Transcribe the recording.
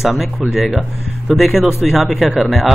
सामने खुल जाएगा। तो देखें दोस्तों, यहाँ पे क्या करना है।